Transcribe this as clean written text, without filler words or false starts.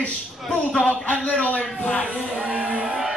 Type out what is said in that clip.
Bulldog and Little Impact.